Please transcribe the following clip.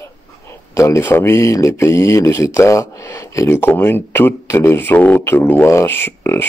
Dans les familles, les pays, les États et les communes, toutes les autres lois.